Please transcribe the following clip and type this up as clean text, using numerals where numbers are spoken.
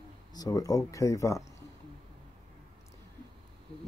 So we OK that.